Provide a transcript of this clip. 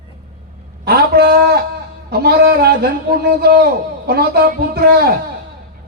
આપણા અમારા રાધનપુરનો તો પનોતા પુત્ર.